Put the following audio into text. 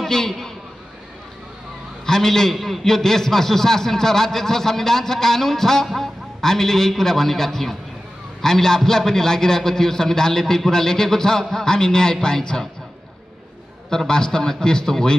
कि हामीले यो देशमा सुशासन छ, राज्य छ, संविधान छ, कानुन छ, हामीले यही कुरा भनेका थियौँ। हामीले आफूलाई पनि लागिरहेको थियो संविधानले त्यही कुरा लेखेको छ, हामी न्याय पाइन्छ। तर वास्तवमा त्यस्तो होइन।